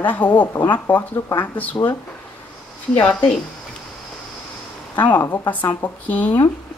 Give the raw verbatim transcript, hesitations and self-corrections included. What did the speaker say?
Guarda-roupa ou na porta do quarto da sua filhota aí. Então, ó, vou passar um pouquinho.